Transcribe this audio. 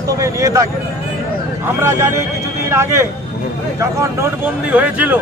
মাধ্যমে নিয়ে থাকে। আমরা জানি কিছুদিন আগে যখন নোটবন্দি হয়েছিল।